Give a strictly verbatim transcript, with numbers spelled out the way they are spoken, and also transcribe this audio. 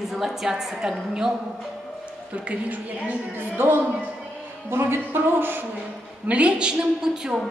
Золотятся, как днем. Только вижу я в небе бездонном бродит прошлое млечным путем.